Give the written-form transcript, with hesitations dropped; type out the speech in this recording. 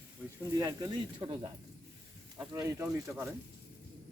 ওই সুন্দরী নারকেলই ছোট জাত, আপনারা এটাও নিতে পারেন।